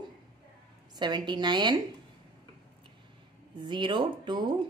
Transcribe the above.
79 0 2.